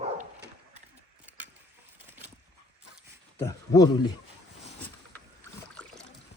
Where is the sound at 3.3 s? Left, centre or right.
Centre.